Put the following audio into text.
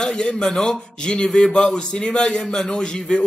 يا اما non, je ne vais pas au cinéma، يا اما non, je vais.